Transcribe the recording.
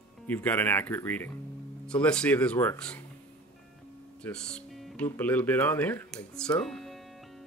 You've got an accurate reading. So let's see if this works. Just boop a little bit on there, like so.